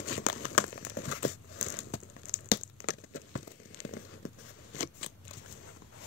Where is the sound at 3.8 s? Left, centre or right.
Left.